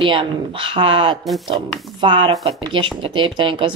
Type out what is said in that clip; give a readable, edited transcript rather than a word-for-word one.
Ilyen, hát nem tudom, várakat, meg ilyesmiket építenénk, az.